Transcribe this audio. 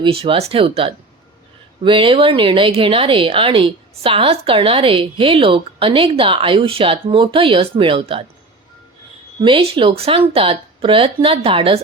विश्वास ठेवतात. वेळेवर निर्णय घेणारे आणि साहस करणारे हे लोक अनेकदा आयुष्यात मोठं यश मिळवतात. मेष लोक सांगतात, प्रयत्नात धाडस.